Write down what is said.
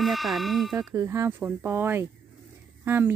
รยากาศนี่ก็คือห้ามฝนปอย ห้ามมี